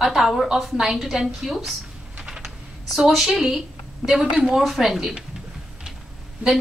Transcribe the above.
A tower of 9 to 10 cubes. Socially, they would be more friendly than